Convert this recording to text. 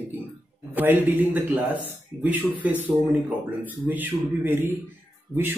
While dealing the glass, we should face so many problems. We should